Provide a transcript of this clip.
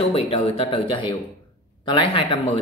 Số bị trừ ta trừ cho hiệu. Ta lấy 210.